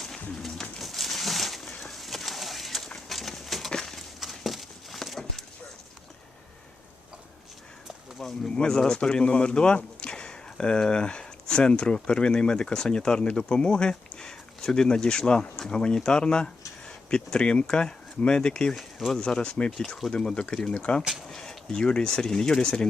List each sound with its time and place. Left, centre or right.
0.3 s pigeon: centre
1.8 s bird: centre
3.7 s a sound: centre
8.4 s speech: centre
18.8 s a sound: centre
19.1 s speech: centre
21.2 s speech: centre